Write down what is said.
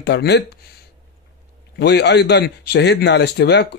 الإنترنت. وأيضا شهدنا على اشتباك.